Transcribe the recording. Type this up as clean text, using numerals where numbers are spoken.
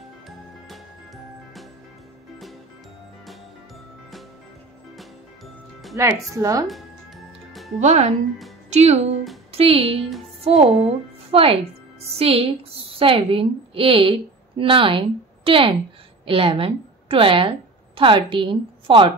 Let's learn. 1, 2, 3, 4, 5, 6, 7, 8, 9, 10, 11, 12, 13, 14.